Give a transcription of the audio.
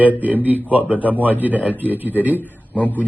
PNB, KWAP dan Tabung Haji dan LTAT tadi mempunyai.